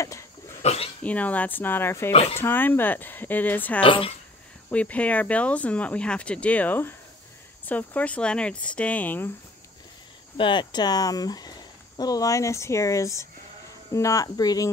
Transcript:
You know, that's not our favorite time, but it is how we pay our bills and what we have to do. So of course Leonard's staying, but little Linus here is not breeding.